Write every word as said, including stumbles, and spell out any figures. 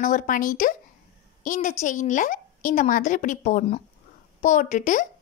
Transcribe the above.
Over பண்ணிவிட்டு இந்த செயினில் இந்த மாதிரி இப்படி போடணும். போட்டுட்டு.